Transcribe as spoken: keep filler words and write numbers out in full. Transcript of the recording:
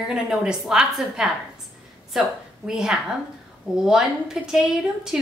You're gonna notice lots of patterns. So we have one potato, two.